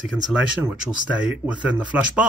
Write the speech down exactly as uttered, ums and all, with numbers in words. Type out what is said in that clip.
Insulation, which will stay within the flush box.